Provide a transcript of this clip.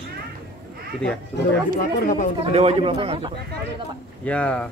Gitu ya. Ada wajib lapor nggak Pak untuk Ada wajib lapor nggak sih Pak? Ya.